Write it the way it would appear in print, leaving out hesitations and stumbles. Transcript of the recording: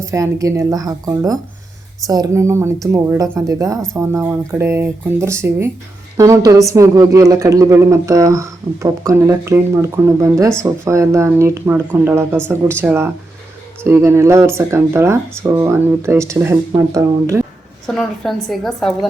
Fan ಗೀನ್ ಎಲ್ಲ ಹಾಕ್ಕೊಂಡು. So ಅರುಣನು ಮನೆ ತುಂಬ ಓಡಾಡಕ್ಕಂತಿದ್ದ. ಸೊ ನಾವು ಒಂದು ಕಡೆ ಕುಂದರ್ಸೀವಿ. ನಾನು ಟೆರೆಸ್ ಮ್ಯಾಗ ಹೋಗಿ ಎಲ್ಲ ಕಡಲೆಬೇಳೆ ಮತ್ತು ಪಾಪ್ಕಾರ್ನ್ ಎಲ್ಲ ಕ್ಲೀನ್ ಮಾಡ್ಕೊಂಡು ಬಂದೆ. ಸೋಫಾ ಎಲ್ಲ ನೀಟ್ ಮಾಡ್ಕೊಂಡಾಳ, ಕಸ ಗುಡ್ಸ್ಯಾಳ. ಸೊ ಈಗ ನೆಲ ಒರ್ಸಕ್ಕಂತಾಳ. ಸೊ ಅನ್ವಿತಾ ಇಷ್ಟೆಲ್ಲ ಹೆಲ್ಪ್ ಮಾಡ್ತಾಳೆ ನೋಡ್ರಿ. ಸೊ ನೋಡ್ರಿ ಫ್ರೆಂಡ್ಸ್, ಈಗ ಸಾಬುದಾನ.